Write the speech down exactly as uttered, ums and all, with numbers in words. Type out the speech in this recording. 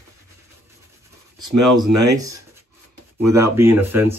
Smells nice without being offensive.